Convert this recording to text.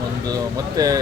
ಒಂದು ಮತ್ತೆ.